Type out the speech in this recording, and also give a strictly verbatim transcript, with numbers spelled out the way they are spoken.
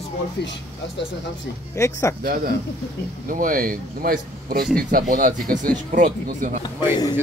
Small fish. Astea sunt hamsi. Exact. Da, da. Nu mai, nu mai prostiți abonații, că sunt șprot, nu sunt. Nu mai.